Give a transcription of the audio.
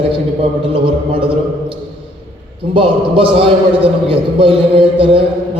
Direction ಡಿಪಾರ್ಟ್ಮೆಂಟೆಲ್ಲ work ಮಾಡಿದ್ರು. ತುಂಬ ತುಂಬ ಸಹಾಯ ಮಾಡಿದ್ದಾರೆ ನಮಗೆ ತುಂಬ. ಇಲ್ಲಿ ಏನೋ ಹೇಳ್ತಾರೆ.